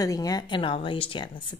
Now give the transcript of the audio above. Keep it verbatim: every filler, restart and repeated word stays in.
É nova este ano.